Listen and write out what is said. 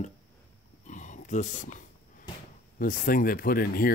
This thing they put in here.